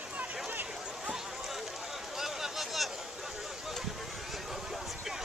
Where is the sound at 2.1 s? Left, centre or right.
Centre.